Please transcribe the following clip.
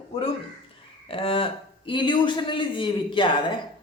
ഒരു ഇല്യൂഷനിൽ ജീവിക്കാതെ.